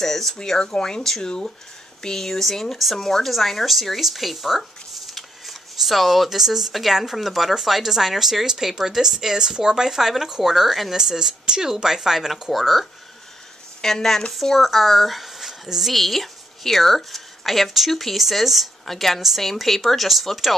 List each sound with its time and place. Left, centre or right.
0.0 s a sound: centre
0.4 s speech: centre
13.7 s a woman's voice: centre